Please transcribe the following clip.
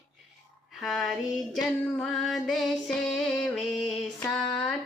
हरी जन्म दे सेवेसाठी.